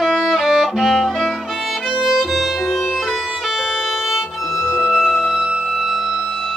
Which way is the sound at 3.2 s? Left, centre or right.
Centre.